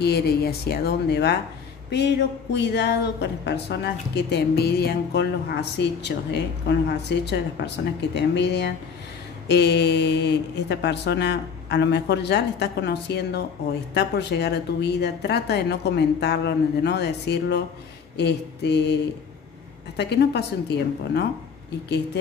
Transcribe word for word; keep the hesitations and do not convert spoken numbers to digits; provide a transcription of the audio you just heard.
Quiere y hacia dónde va, pero cuidado con las personas que te envidian, con los acechos, ¿eh? Con los acechos de las personas que te envidian. Eh, esta persona a lo mejor ya la estás conociendo o está por llegar a tu vida, trata de no comentarlo, de no decirlo, este, hasta que no pase un tiempo, ¿no? Y que esté